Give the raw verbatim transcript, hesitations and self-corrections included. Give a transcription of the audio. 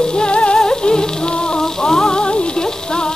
Քեզիցով այ գեստա։